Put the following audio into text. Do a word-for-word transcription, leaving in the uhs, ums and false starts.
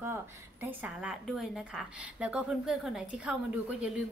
ก็ได้สาระด้วยนะคะ แล้วก็เพื่อนๆคนไหนที่เข้ามาดูก็อย่าลืม